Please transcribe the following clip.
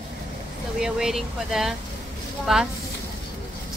So we are waiting for the bus.